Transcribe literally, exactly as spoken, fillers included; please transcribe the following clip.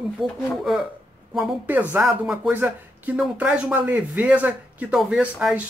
Um pouco uh, com a mão pesada, uma coisa que não traz uma leveza que talvez a